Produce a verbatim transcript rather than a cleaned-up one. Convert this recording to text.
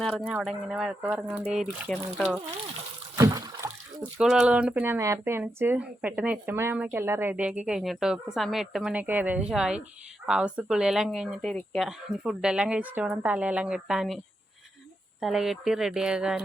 പറഞ്ഞാൽ അവിടെ ഇങ്ങനെ വഴക്ക് പറഞ്ഞുകൊണ്ടേ ഇരിക്കണം കേട്ടോ. സ്കൂളുള്ളതുകൊണ്ട് പിന്നെ നേരത്തെ എണീച്ച് പെട്ടെന്ന് എട്ട് മണിയാകുമ്പോഴേക്കും എല്ലാം റെഡിയാക്കി കഴിഞ്ഞു കേട്ടോ. ഇപ്പോൾ സമയം എട്ട് മണിയൊക്കെ ഏകദേശമായി. ഹൗസ് കുളിയെല്ലാം കഴിഞ്ഞിട്ട് ഇരിക്കുക. ഇനി ഫുഡെല്ലാം കഴിച്ചിട്ട് വേണം തലയെല്ലാം കെട്ടാൻ, തല കെട്ടി റെഡിയാകാൻ.